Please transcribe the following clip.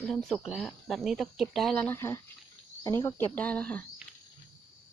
เริ่มสุกแล้ว แบบนี้ต้องเก็บได้แล้วนะคะ อันนี้ก็เก็บได้แล้วค่ะ